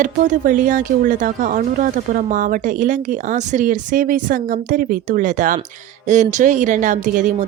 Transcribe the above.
தற்போது வெளியாகியுள்ளதாக அனுராதபுரம் மாவட்ட இலங்கை ஆசிரியர் சேவை சங்கம் தெரிவித்துள்ளது. இன்று 2ஆம் தேதி.